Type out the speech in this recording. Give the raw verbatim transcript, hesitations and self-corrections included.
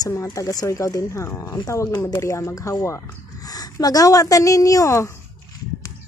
Sa mga taga Surigao din ha. Ang tawag na diri maghawa. Maghawa ta ninyo.